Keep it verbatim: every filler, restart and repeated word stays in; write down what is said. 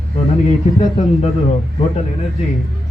So ನನಗೆ ಈ ಚಿತ್ರತಂಡದ total energy.